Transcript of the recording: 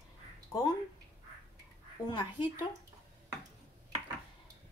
Con un ajito.